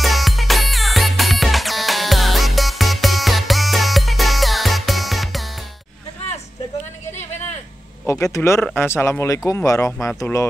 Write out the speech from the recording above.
Mas, jagongan kene penak. Oke dulur, assalamualaikum warahmatullahi.